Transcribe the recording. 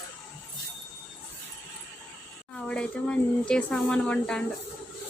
ఆవిడైతే మంచిగా సామాను కొంటాడు.